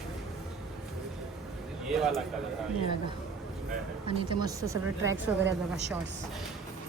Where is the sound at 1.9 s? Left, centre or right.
Centre.